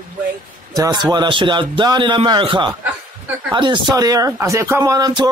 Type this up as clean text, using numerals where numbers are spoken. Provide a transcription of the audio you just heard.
Way. That's what I should have done in America. I didn't study here. I said, come on and tour.